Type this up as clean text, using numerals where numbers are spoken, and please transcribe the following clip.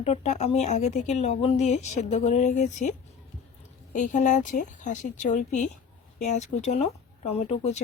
মটরটা আমি আগে থেকে লবণ দিয়ে সেদ্ধ করে রেখেছি। এইখানে আছে খাসির চর্বি, পেঁয়াজ কুচোনো, টমেটো কুচোনো।